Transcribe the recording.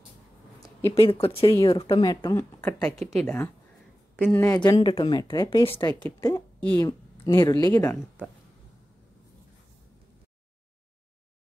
ഇപ്പം ഇത് കുറച്ച് ചെറിയൊരു ടൊമാറ്റോ കട്ടാക്കിയിട്ടിടാം. പിന്നെ രണ്ട് ടൊമാറ്റോ പേസ്റ്റാക്കിയിട്ട് ഈ നീರುള്ളിಗೆ ഇടണം. ഇപ്പം.